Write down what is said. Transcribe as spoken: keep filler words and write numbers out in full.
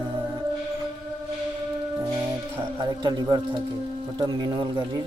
আরেকটা লিভার থাকে, ওটা ম্যানুয়াল গাড়ির।